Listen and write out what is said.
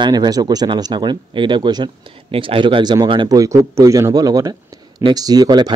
Current এফেয়াৰ্ছৰ question আলোচনা কৰিম। এইকেইটা কুৱেশ্যন নেক্সট আহি থকা এক্সামৰ কাৰণে খুব প্ৰয়োজন হ'ব। লগতে নেক্সট যিসকলে।